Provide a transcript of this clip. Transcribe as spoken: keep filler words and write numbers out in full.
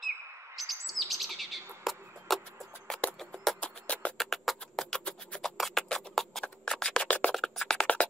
(no speech)